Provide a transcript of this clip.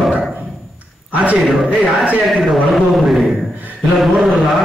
ಪಕ್ಕ ಆಚೆ ಇದ್ರು. ಏ ಆಚೆ ಯಾಕಿದ್ದ, ಒಳಗೋಗ್ರಿ. ಇಲ್ಲ ನೋಡಿದ್ರಲ್ಲ.